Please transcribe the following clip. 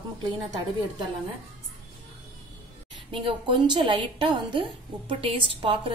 க்ளீனாக தடவி எடுத்துடலாங்க. நீங்கள் கொஞ்சம் லைட்டாக வந்து உப்பு டேஸ்ட் பார்க்குற.